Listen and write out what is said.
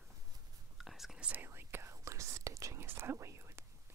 I was gonna say like loose stitching, is that what you would?